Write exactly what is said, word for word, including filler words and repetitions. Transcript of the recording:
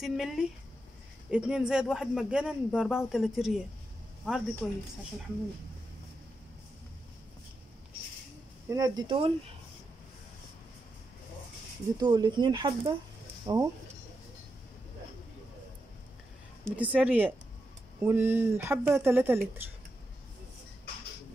ملي اتنين زائد واحد مجانا بأربعة وتلاتين ريال، عرض كويس عشان الحمام. هنا الديتول، ديتول اتنين حبة اهو بتسعين ريال، والحبة تلاتة لتر.